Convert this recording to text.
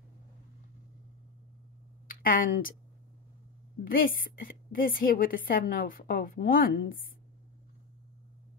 And this here with the Seven of Wands.